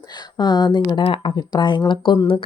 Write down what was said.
നിങ്ങളുടെ അഭിപ്രായങ്ങളൊക്കെ ഒന്ന്.